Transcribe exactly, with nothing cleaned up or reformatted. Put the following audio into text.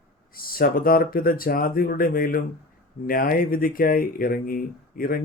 ശപഥാർപ്പിത ജാതികളുടെ മേലും ന്യായവിധിക്കായി ഇറങ്ങി ഇറങ്ങി.